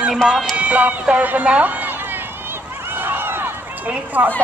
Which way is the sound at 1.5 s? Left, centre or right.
Right.